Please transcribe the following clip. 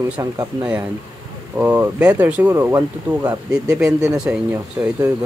Isang cup na yan. O better siguro 1 to 2 cup. Depende na sa inyo. So ito.